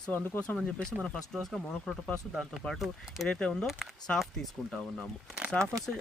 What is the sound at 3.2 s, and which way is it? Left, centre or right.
Speech, centre.